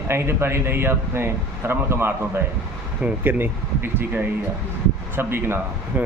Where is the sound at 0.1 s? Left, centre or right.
Right.